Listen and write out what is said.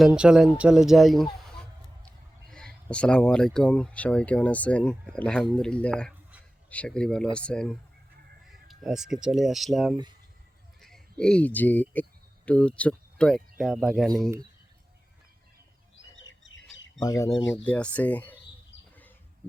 চলেন চলে যাই। আসসালামু আলাইকুম, সবাই কেমন আছেন? আলহামদুলিল্লাহ, আশা করি ভালো আছেন। আজকে চলে আসলাম এই যে একটু ছোট্ট একটা বাগানে। বাগানের মধ্যে আছে।